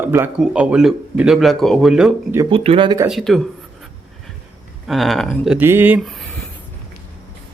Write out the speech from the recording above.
Berlaku overload. Bila berlaku overload, dia putuslah dekat situ. Jadi.